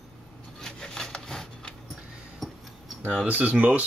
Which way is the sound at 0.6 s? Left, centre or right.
Centre.